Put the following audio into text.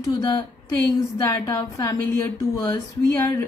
To the things that are familiar to us. We are